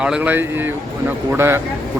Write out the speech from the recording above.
ആളുകളെ ഈ പിന്നെ കൂടെ.